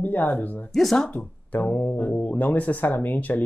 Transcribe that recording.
Imobiliários, né? Exato. Então, não necessariamente ali.